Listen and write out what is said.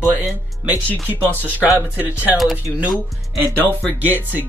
Button. Make sure you keep on subscribing to the channel if you're new, and don't forget to